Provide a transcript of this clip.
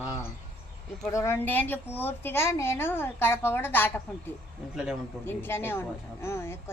ఇప్పుడు 2 ఏండ్లు పూర్తిగా నేను కడప కూడా దాటకుంటే ఇంట్లోనే ఉంటుంటే. ఇంట్లోనే ఉంటాను ఎక్కువ.